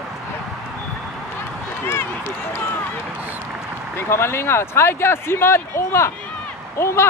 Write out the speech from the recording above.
Den kommer længere. Træk jer, Simon! Omar! Omar!